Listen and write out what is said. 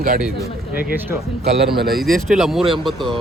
ಗಾಡಿ ಇದು. ಹೇಗೆ, ಎಷ್ಟು? ಕಲರ್ ಮೇಲೆ ಇದೆಷ್ಟಿಲ್ಲ, 3.80.